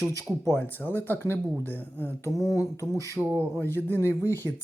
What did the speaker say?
Щелчку пальця, але так не буде. Тому що єдиний вихід.